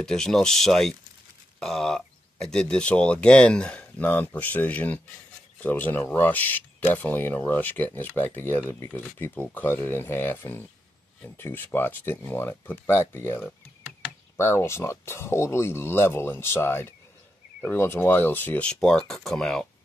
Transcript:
There's no sight. I did this all again, non-precision, because I was in a rush, definitely in a rush getting this back together because the people who cut it in half and in two spots didn't want it put back together. Barrel's not totally level inside. Every once in a while you'll see a spark come out.